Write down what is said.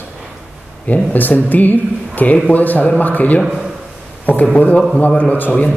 Bien, el sentir que él puede saber más que yo o que puedo no haberlo hecho bien.